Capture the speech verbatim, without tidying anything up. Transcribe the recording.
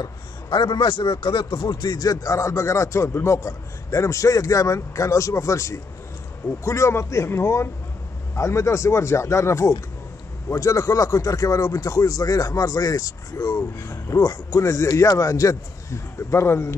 أنا بالمناسبة قضيت طفولتي جد ارعى البقرات هون بالموقع، لأنه مشيك دائما كان العشب أفضل شيء، وكل يوم اطيح من هون على المدرسة وارجع دارنا فوق. وجلك والله كنت اركب أنا وبنت أخوي الصغير حمار صغير روح، كنا أيام عن جد برا.